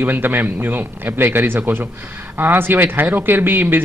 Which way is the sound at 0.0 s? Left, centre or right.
Right.